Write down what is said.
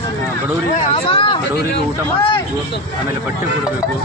ಬಡವರಿಗೆ ಊಟ ಮಾಡಿಸ್ಬೇಕು, ಆಮೇಲೆ ಬಟ್ಟೆ ಕೊಡಬೇಕು.